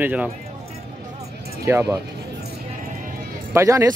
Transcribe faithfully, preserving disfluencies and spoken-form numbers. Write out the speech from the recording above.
जनाब, क्या बात। भाईजान। इस।